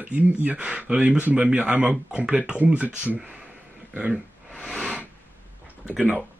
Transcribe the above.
In ihr, sondern die müssen bei mir einmal komplett drum sitzen. Genau.